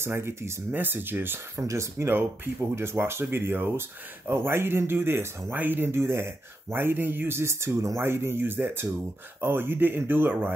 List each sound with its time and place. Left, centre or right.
0.0 s speech: right
1.6 s speech: right